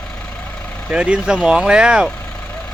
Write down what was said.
เจอดินสมองแล้ว